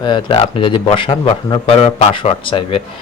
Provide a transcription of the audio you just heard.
আপনি যদি বসান, বসানোর পর ওরা পাসওয়ার্ড চাইবে।